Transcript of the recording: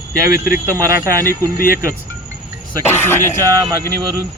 त्या व्यतिरिक्त मराठा आणि कुणबी एकच. सख्या सोयऱ्याच्या मागणीवरून.